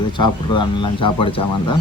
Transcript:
சாப்பிட்றதெல்லாம் சாப்பாடு சாமான் தான்.